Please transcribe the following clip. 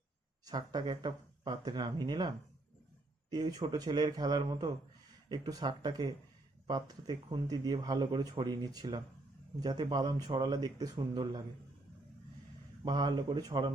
শাকটাকে একটা পাত্রে নামিয়ে নিলাম। দিয়ে ওই ছোটো ছেলের খেলার মতো একটু শাকটাকে পাত্রতে খুন্তি দিয়ে ভালো করে ছড়িয়ে নিচ্ছিলাম, যাতে বাদাম ছড়ালে দেখতে সুন্দর লাগে। ভালো করে ছড়ানো।